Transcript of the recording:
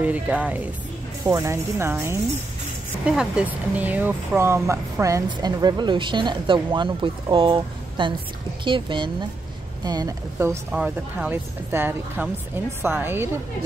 Pretty guys, $4.99. They have this new from Friends and Revolution, the one with all Thanksgiving, and those are the palettes that it comes inside.